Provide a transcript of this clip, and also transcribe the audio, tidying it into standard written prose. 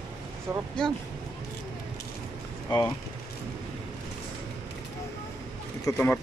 Sarap yan. Oh. Ito.